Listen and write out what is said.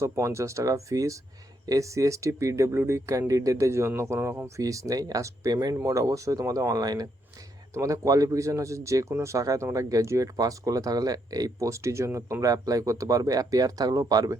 50 টাকা ফিস। SC, ST, PWD ক্যান্ডিডেটদের জন্য কোনো রকম ফিস নেই। আর পেমেন্ট মোড অবশ্যই তোমাদের অনলাইনে। তোমাদের কোয়ালিফিকেশান হচ্ছে যে কোনো শাখায় তোমরা গ্র্যাজুয়েট পাস করে থাকলে এই পোস্টটির জন্য তোমরা অ্যাপ্লাই করতে পারবে, অ্যাপিয়ার থাকলেও পারবে।